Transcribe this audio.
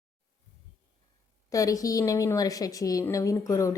तर ही नवीन वर्षाची नवीन कुरवडी.